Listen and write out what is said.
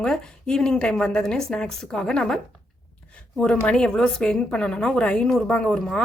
Evening time வந்ததுன்னே ஸ்நாக்ஸுக்காக நம்ம ஒரு மணி எவ்வளோ ஸ்பெண்ட் பண்ணணும்னா ஒரு 500 ரூபாங்க. ஒரு.